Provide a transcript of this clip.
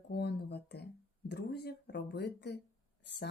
Переконувати друзів робити.